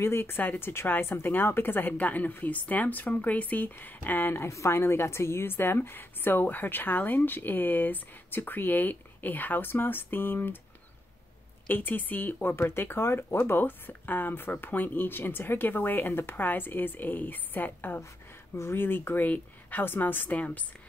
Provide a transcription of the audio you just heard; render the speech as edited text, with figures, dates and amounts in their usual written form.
Really excited to try something out because I had gotten a few stamps from Gracey and I finally got to use them. So her challenge is to create a Housemouse themed ATC or birthday card or both for a point each into her giveaway, and the prize is a set of really great House Mouse stamps.